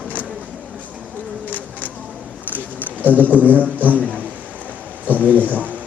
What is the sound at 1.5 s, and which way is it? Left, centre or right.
Bird, left.